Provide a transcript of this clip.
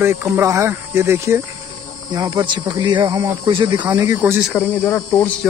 एक कमरा है, ये देखिए यहाँ पर छिपकली है। हम आपको इसे दिखाने की कोशिश करेंगे, जरा टॉर्च।